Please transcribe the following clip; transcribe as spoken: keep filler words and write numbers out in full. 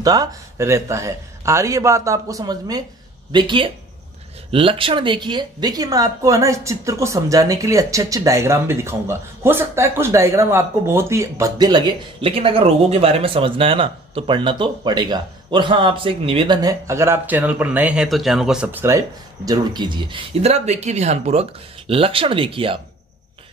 रहता है। आ रही है बात आपको समझ में? देखिए लक्षण देखिए, देखिए मैं आपको है ना इस चित्र को समझाने के लिए अच्छे अच्छे डायग्राम भी दिखाऊंगा। हो सकता है कुछ डायग्राम आपको बहुत ही भद्दे लगे, लेकिन अगर रोगों के बारे में समझना है ना तो पढ़ना तो पड़ेगा। और हाँ, आपसे एक निवेदन है, अगर आप चैनल पर नए हैं तो चैनल को सब्सक्राइब जरूर कीजिए। इधर आप देखिए ध्यानपूर्वक लक्षण देखिए आप।